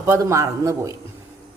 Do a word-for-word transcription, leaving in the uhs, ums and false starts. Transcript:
അപ്പോൾ അത് മറന്നു പോയി.